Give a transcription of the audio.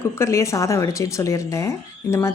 குக்கர்லேயே சாதம் வடிச்சேன்னு சொல்லியிருந்தேன். இந்த மாதிரி.